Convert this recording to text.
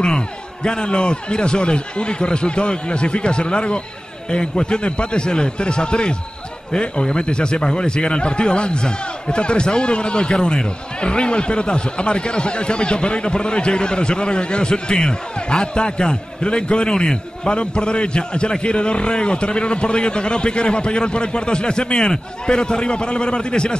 1. Ganan los Mirasoles. Único resultado que clasifica a Cerro Largo en cuestión de empates el 3-3. Obviamente se hace más goles y gana el partido, avanza. Está 3-1 ganando el Carbonero. Arriba el pelotazo. A marcar a sacar Camito Pereira por derecha y para Cerro Largo que quedó sentido. Ataca el elenco de Núñez. Balón por derecha. Allá la quiere Dorrego. Terminaron perdiendo. Ganó Piquerez. Va Peñarol por el cuarto. Se le hacen bien. Pelota arriba para Álvaro Martínez. Se la